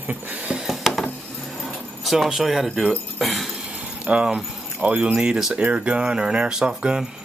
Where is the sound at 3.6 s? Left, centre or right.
Right.